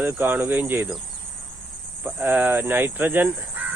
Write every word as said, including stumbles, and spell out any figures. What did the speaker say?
കാണുകയും ചെയ്തു. നൈട്രജൻ.